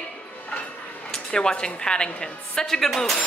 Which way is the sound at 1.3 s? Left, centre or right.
Centre.